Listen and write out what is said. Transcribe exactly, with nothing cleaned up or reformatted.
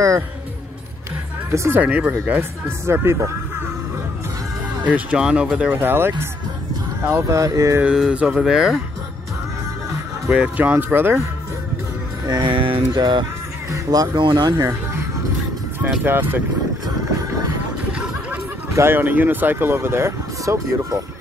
This is our neighborhood, guys. This is our people. There's John over there with Alex. Alva is over there with John's brother. And uh, a lot going on here. It's fantastic. Guy on a unicycle over there. So beautiful.